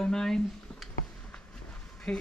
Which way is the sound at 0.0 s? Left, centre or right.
Centre.